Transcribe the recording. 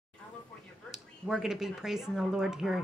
We're going to be praising the Lord here.